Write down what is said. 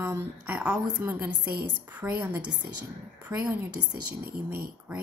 I always am going to say is pray on the decision. Pray on your decision that you make, right?